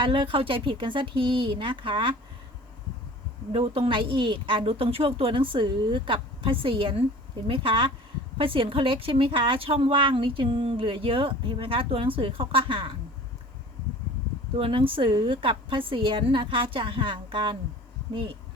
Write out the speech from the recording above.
เลิกเข้าใจผิดกันสักทีนะคะ ดูตรงไหนอีกดูตรงช่วงตัวหนังสือกับพระเศียรเห็นไหมคะพระเศียรเขาเล็กใช่ไหมคะ ช่องว่างนี้จึงเหลือเยอะเห็นไหมคะ ตัวหนังสือเขาก็ห่าง ตัวหนังสือกับพระเศียรนะคะจะห่างกันนี่